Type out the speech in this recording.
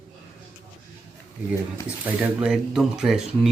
এই যে স্পাইডারগুলো একদম ফ্রেশ।